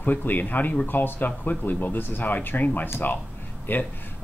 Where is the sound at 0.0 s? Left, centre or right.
Left.